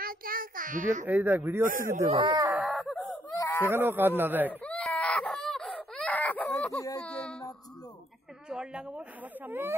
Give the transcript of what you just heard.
Video, এই দেখ video হচ্ছে কিন্তু এবার, সেখানেও কান্না দেখ। একটা চর লাগাবো সবার সামনে।